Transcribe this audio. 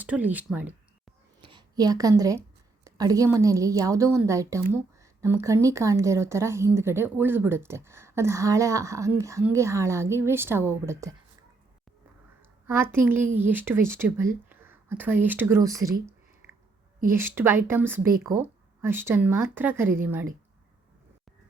List ಮಾಡಿ. ಯಾಕಂದರೆ ಅಡುಗೆ ಮನೆಯಲ್ಲಿ ಯಾವುದೋ ಒಂದು ಐಟಮ್ಮು ನಮ್ಮ ಕಣ್ಣಿಗೆ ಕಾಣದೇ ಇರೋ ಥರ ಹಿಂದ್ಗಡೆ ಉಳಿದುಬಿಡುತ್ತೆ. ಅದು ಹಾಗೆ ಹಾಳಾಗಿ ವೇಸ್ಟ್ ಆಗೋಗ್ಬಿಡುತ್ತೆ. ಆ ತಿಂಗಳಿಗೆ ಎಷ್ಟು ವೆಜಿಟೇಬಲ್ ಅಥವಾ ಎಷ್ಟು ಗ್ರೋಸರಿ, ಎಷ್ಟು ಐಟಮ್ಸ್ ಬೇಕೋ ಅಷ್ಟನ್ನು ಮಾತ್ರ ಖರೀದಿ ಮಾಡಿ.